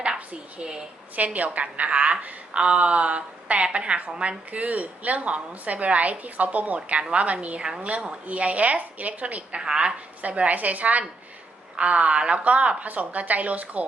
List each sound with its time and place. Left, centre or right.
0.6 s a woman's voice: centre
1.1 s a woman's voice: right
10.2 s a woman's voice: right